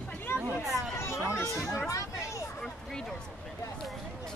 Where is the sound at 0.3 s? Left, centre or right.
Left.